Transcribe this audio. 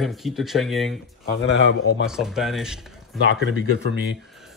Him keep the Chengying. I'm gonna have all my stuff banished. Not gonna be good for me.